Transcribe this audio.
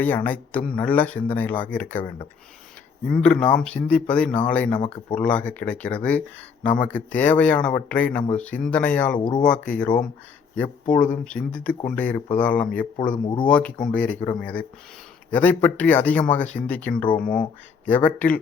அனைத்தும் நல்ல சிந்தனைகளாக இருக்க வேண்டும். இன்று நாம் சிந்திப்பதை நாளை நமக்கு பொருளாக கிடைக்கிறது. நமக்கு தேவையானவற்றை நமது சிந்தனையால் உருவாக்குகிறோம். எப்பொழுதும் சிந்தித்து கொண்டே இருப்பதால் நாம் எப்பொழுதும் உருவாக்கி கொண்டே இருக்கிறோம். எதை பற்றி அதிகமாக சிந்திக்கின்றோமோ, எவற்றில்.